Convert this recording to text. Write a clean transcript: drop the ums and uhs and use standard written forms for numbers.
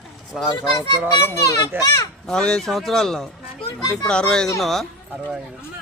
4 సంవత్సరాలు 3 అంతే. 4-5 సంవత్సరాలు అంటే ఇప్పుడు 65 ఉన్నావా? 65.